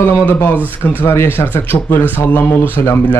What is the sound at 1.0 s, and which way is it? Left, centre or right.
Speech, left.